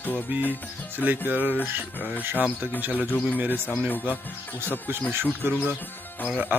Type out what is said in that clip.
तो अभी से लेकर शाम तक इंशाल्लाह जो भी मेरे सामने होगा वो सब कुछ मैं शूट करूँगा और आप।